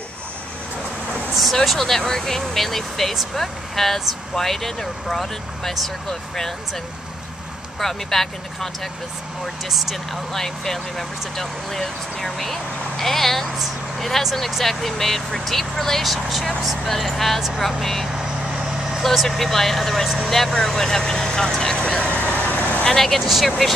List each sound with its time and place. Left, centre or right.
1.3 s speech: centre
7.8 s speech: centre
9.7 s speech: centre
10.4 s speech: centre
18.8 s vehicle: centre
19.0 s speech: centre; by 22.4 s left
22.5 s vehicle: left
22.8 s speech: centre